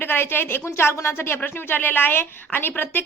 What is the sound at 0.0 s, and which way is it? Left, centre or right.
A woman's voice, left.